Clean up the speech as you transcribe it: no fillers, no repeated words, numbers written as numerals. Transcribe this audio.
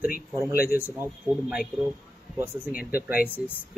Formalization of food micro processing enterprises.